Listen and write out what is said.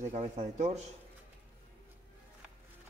De cabeza de Torx.